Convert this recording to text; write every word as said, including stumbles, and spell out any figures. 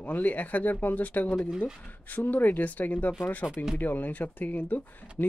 Only এক হাজার পঞ্চাশ টাকা হলে কিন্তু সুন্দর এই ড্রেসটা কিন্তু আপনারা shopping video online shop থেকে কিন্তু।